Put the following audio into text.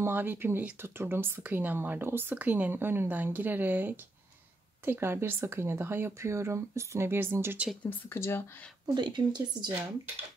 Mavi ipimle ilk tutturduğum sık iğnem vardı. O sık iğnenin önünden girerek tekrar bir sık iğne daha yapıyorum. Üstüne bir zincir çektim sıkıca. Burada ipimi keseceğim.